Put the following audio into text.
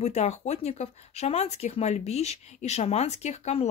Быта охотников, шаманских мольбищ и шаманских камланий.